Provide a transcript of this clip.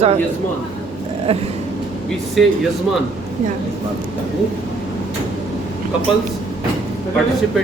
Yazman. We say Yazman. Yeah. Couples participate.